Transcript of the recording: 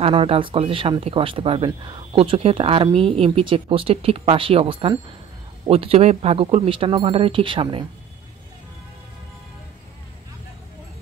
Anwar girls কলেজের সামনে থেকেও আসতে পারবেন। কচুক্ষেত আর্মি এমপি চেকপোস্টের ঠিক পাশেই অবস্থান, ঐতিহ্যবাহী ভাগ্যকুল মিষ্টান্ন ভাণ্ডারের ঠিক সামনে।